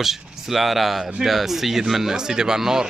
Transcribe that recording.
السلعة راه دا السيد من سيدي بنور.